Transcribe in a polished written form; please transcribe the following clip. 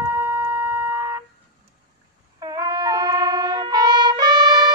(no speech)